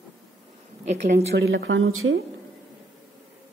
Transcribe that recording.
એક લાઈન છોડી લખવાનું છે.